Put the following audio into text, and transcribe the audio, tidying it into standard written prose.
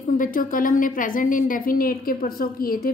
बच्चों, कल हमने प्रेजेंट इंडेफिनेट के परसों किए थे।